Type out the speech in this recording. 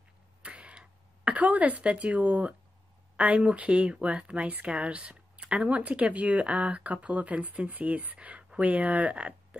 I call this video I'm Okay With My Scars, and I want to give you a couple of instances where